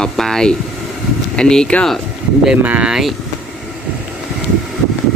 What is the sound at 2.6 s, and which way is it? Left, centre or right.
Speech, right.